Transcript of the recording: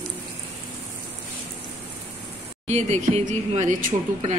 ये देखें जी हमारे छोटू पराठे।